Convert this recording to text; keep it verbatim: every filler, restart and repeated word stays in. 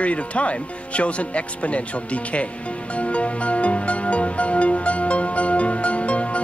Period of time shows an exponential decay.